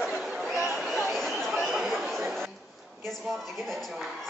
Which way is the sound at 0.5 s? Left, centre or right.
Centre.